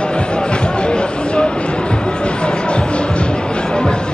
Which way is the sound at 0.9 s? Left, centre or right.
Left.